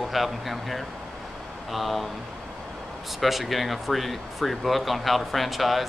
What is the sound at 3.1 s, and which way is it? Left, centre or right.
Speech, centre.